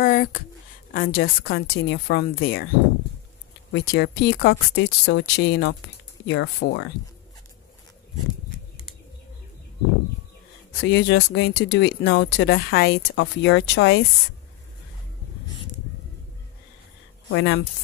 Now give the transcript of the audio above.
Work and just continue from there with your peacock stitch. So chain up your 4. So you're just going to do it now to the height of your choice. When I'm